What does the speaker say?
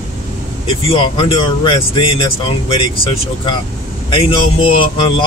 If you are under arrest, then that's the only way they can search your car. Ain't no more unlawful.